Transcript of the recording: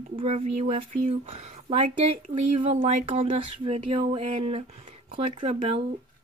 Review. If you liked it, leave a like on this video and click the bell.